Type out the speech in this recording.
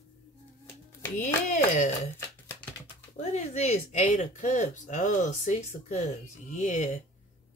Yeah. What is this? Eight of Cups. Oh, Six of Cups. Yeah.